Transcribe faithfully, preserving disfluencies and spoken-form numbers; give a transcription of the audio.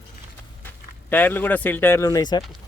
టైర్లు కూడా సీల్ టైర్లు ఉన్నాయి సార్.